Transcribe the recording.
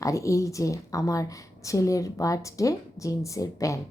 আর এই যে আমার ছেলের বার্থডে জিন্সের প্যান্ট।